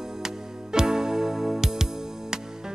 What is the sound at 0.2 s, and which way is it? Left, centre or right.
Music, right.